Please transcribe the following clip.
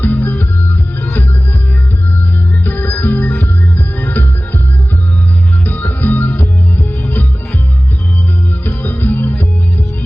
(no speech)